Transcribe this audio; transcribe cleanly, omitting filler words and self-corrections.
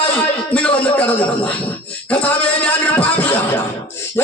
നിങ്ങളൊന്ന് കടന്നു വന്നാൽ, കർത്താവേ, ഞാനൊരു പാപിയാണ്.